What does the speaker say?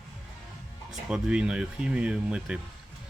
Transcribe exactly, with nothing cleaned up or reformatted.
З подвійною хімією мити.